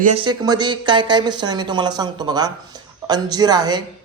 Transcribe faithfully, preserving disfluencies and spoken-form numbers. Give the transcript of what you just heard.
या शेकमध्ये काय काय मिश्रण आहे मी तुम्हाला सांगतो बघा. अंजीर आहे.